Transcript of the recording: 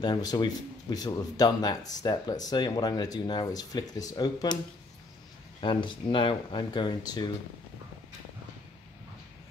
Then, so we've sort of done that step, let's say, and what I'm going to do now is flick this open, and now I'm going to